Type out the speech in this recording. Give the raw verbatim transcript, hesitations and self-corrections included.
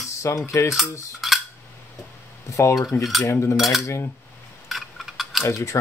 Some cases, the follower can get jammed in the magazine as you're trying.